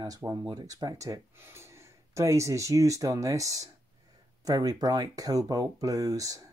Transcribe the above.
As one would expect it. Glazes used on this, very bright cobalt blues.